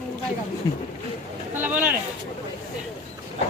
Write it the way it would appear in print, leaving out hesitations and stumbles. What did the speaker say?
चला, बोला रे.